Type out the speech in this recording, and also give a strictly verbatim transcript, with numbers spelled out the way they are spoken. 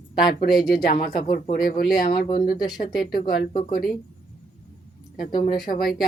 তারপরে এই যে জামা কাপড় পরে বলে আমার বন্ধুদের সাথে একটু গল্প করি। তা তোমরা সবাইকে।